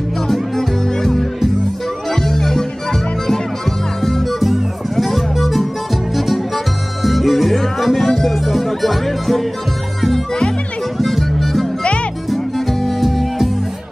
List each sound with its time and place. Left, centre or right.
0.3 s music: centre
4.0 s music: centre
8.5 s speech: centre
11.0 s music: centre